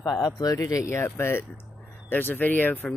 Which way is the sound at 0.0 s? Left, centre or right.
Left.